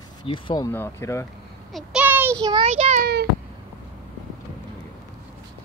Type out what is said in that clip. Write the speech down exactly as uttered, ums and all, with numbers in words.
You film now, kiddo. Okay, here I go.